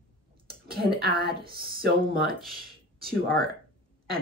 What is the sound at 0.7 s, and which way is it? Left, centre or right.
Speech, right.